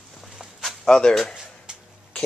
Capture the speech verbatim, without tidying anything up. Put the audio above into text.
Other.